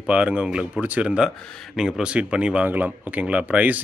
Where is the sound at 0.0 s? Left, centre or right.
Right.